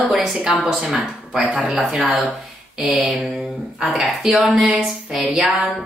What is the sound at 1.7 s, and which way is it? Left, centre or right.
Speech, centre.